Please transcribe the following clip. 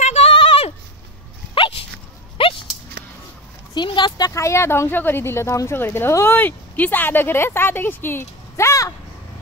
ছাগল, সিম গাছটা খাইয়া ধ্বংস করে দিল, ধ্বংস করে দিল। ওই কি চা দেখে রে, চা দেখিস কি, যা।